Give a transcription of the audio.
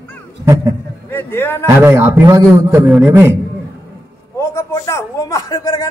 මේ දෙවියන් හැබැයි අපි වගේ උත්තමයෝ නෙමෙයි. ඕක පොඩ්ඩක් හුවමාරු කරගන්න.